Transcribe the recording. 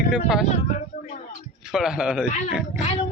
इकडे फास्ट पळाला.